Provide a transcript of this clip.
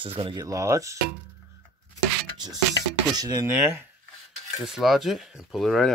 This is going to get lodged. Just push it in there, dislodge it, and pull it right out.